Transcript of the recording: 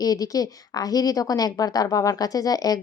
এদিকে আহিরি তখন একবার তার বাবার কাছে যায়।